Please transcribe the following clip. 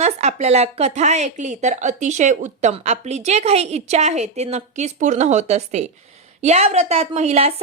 आपल्याला कथा ऐकली तर अतिशय उत्तम, आपली जे काही इच्छा आहे ते नक्कीच पूर्ण होत असते. या व्रतात महिला.